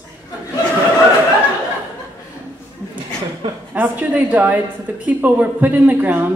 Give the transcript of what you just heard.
After they died, the people were put in the ground.